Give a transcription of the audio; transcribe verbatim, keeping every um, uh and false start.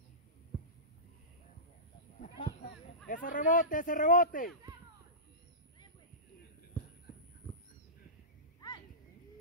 Ese rebote, ese rebote.